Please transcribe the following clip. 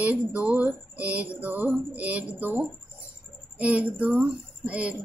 1 2 1 2 1 2 1 2 1।